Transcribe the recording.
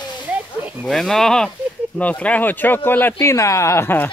Bueno, nos trajo chocolatina.